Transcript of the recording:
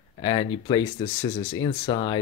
And you place the scissors inside.